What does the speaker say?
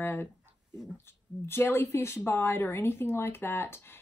a jellyfish bite or anything like that.